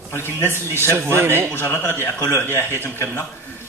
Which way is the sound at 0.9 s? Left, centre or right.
Right.